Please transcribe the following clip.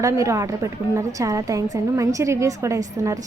మీరు ఆర్డర్ పెట్టుకుంటున్నారు, చాలా thanks అండి. మంచి రివ్యూస్ కూడా ఇస్తున్నారు.